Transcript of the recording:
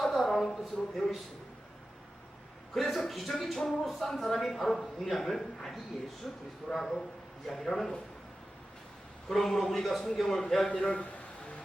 싸다라는 뜻으로 되어 있습니다. 그래서 기저귀 천으로 싼 사람이 바로 누구냐면 아기 예수 그리스도라고 이야기를 하는 겁니다. 그러므로 우리가 성경을 대할 때는